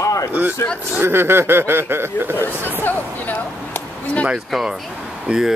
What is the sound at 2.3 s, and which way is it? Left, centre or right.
Speech, left.